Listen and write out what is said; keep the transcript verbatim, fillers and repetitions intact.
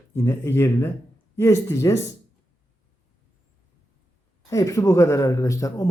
Yine yerine yes diyeceğiz. Hepsi bu kadar arkadaşlar.